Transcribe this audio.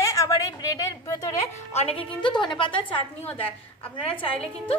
আবার এই ব্রেডের ভেতরে অনেকে কিন্তু ধনেপাতার চাটনিও দেয়, আপনারা চাইলে কিন্তু